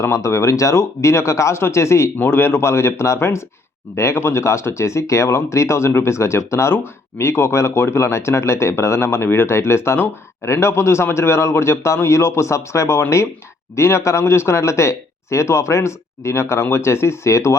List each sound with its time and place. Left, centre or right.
0.0 s speech: left